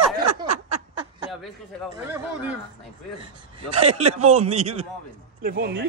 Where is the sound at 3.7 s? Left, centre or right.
Centre.